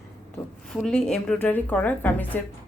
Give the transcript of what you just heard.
তো fully embroidery করা কামিজের।